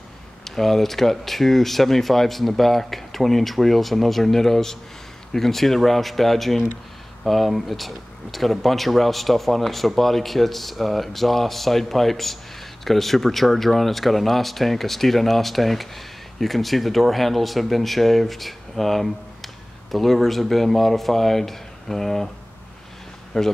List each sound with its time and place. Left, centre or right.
0.5 s speech: centre
23.3 s speech: centre